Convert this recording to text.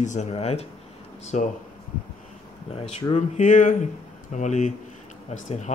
Right? So nice room here. Normally I stay in.